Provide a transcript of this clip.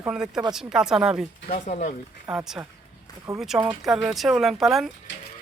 এখনো দেখতে পাচ্ছেন কাঁচা নাভি। কাঁচা লাভি। আচ্ছা, খুবই চমৎকার রয়েছে উলান পালান।